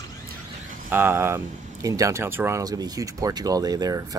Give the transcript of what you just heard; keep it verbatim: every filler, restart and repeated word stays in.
Um, in downtown Toronto, it's gonna be a huge Portugal day there.